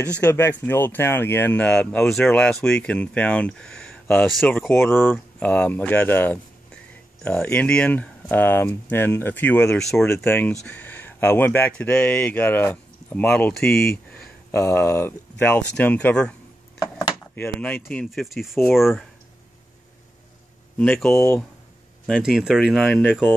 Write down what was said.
I just got back from the old town again. I was there last week and found a silver quarter. I got a Indian and a few other assorted things. I went back today, got a Model T valve stem cover. I got a 1954 nickel, 1939 nickel.